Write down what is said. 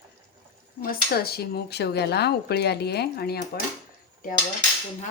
मस्त अशी मूग शेवग्याला उकळी आली आहे आणि आपण त्यावर पुन्हा.